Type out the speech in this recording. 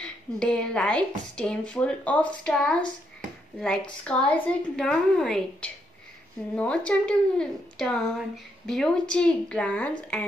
Daylight steam full of stars, like skies at night. No time to turn, beauty glance.